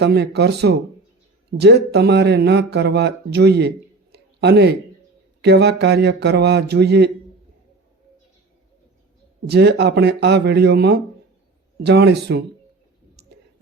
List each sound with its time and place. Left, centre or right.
0.0 s speech: right
9.5 s speech: right